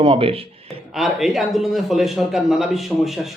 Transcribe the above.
সমাবেশ। আর এই আন্দোলনের ফলে সরকার নানাবিধ সমস্যার।